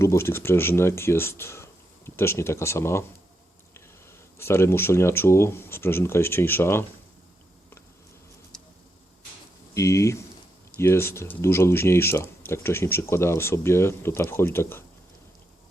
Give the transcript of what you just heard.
Grubość tych sprężynek jest też nie taka sama. W starym uszczelniaczu sprężynka jest cieńsza i jest dużo luźniejsza. Tak wcześniej przykładałem sobie, to ta wchodzi tak.